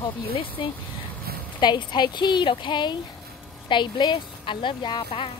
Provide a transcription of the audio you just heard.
Hope you listen. Take heed, okay? Stay blessed. I love y'all. Bye.